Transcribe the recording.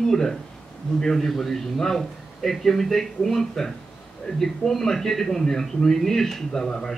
Do meu livro original é que eu me dei conta de como naquele momento, no início da Lava